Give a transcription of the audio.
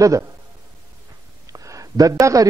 ده. د دغه.